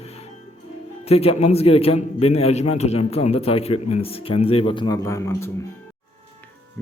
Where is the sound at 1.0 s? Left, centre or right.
Left.